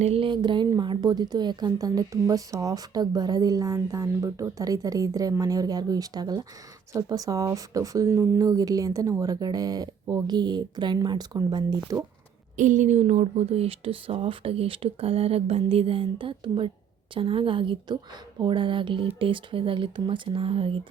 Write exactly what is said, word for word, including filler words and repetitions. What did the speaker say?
ಮನೆಯಲ್ಲೇ ಗ್ರೈಂಡ್ ಮಾಡ್ಬೋದಿತ್ತು, ಯಾಕಂತಂದರೆ ತುಂಬ ಸಾಫ್ಟಾಗಿ ಬರೋದಿಲ್ಲ ಅಂತ ಅಂದ್ಬಿಟ್ಟು ತರಿ ತರಿ ಇದ್ದರೆ ಮನೆಯವ್ರಿಗೆ ಯಾರಿಗೂ ಇಷ್ಟ ಆಗೋಲ್ಲ. ಸ್ವಲ್ಪ ಸಾಫ್ಟು ಫುಲ್ ನುಣ್ಣಗಿರಲಿ ಅಂತ ನಾವು ಹೊರಗಡೆ ಹೋಗಿ ಗ್ರೈಂಡ್ ಮಾಡಿಸ್ಕೊಂಡು ಬಂದಿದ್ದು. ಇಲ್ಲಿ ನೀವು ನೋಡ್ಬೋದು ಎಷ್ಟು ಸಾಫ್ಟಾಗಿ ಎಷ್ಟು ಕಲರಾಗಿ ಬಂದಿದೆ ಅಂತ. ತುಂಬ ಚೆನ್ನಾಗಾಗಿತ್ತು. ಪೌಡರಾಗಲಿ ಟೇಸ್ಟ್ ವೈಸ್ ಆಗಲಿ ತುಂಬ ಚೆನ್ನಾಗಾಗಿತ್ತು.